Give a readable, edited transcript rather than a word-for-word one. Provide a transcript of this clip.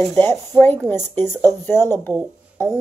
And that fragrance is available